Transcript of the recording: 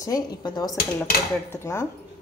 இப்போ தோசைக்கல்லில் போட்டு எடுத்துக்கலாம்.